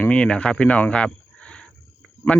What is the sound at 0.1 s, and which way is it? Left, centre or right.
Speech, left.